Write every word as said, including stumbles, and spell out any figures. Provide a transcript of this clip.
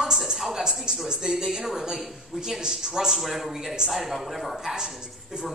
Concepts, how God speaks to us, they, they interrelate. We can't just trust whatever we get excited about, whatever our passion is, if we're